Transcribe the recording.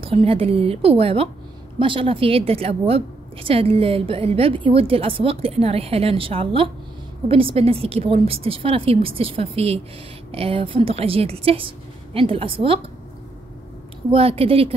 ندخل من هذا البوابة، ما شاء الله في عده الأبواب، حتى هذا الباب يودي الأسواق لأن رايحة لها ان شاء الله. وبالنسبة للناس اللي كيبغوا المستشفى، راه فيه مستشفى في فندق اجياد لتحت عند الأسواق، وكذلك.